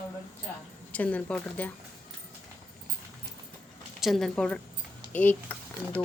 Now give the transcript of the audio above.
चंदन powder द्या. चंदन powder 1, 2.